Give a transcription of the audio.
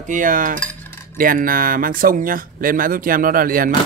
Cái đèn mang sông nhá, lên mã giúp cho em nó là đèn mang.